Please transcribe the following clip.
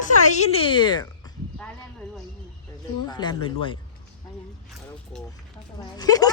ใส่อีหลี ปลาแล่นรวยๆอยู่ โอ้ยแลนรวย ไปยัง ปลาโลโก เขาสบาย